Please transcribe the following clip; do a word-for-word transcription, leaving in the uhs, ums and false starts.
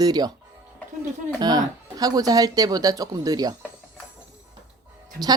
느려. 손도 손이지만 어, 하고자 할 때보다 조금 느려.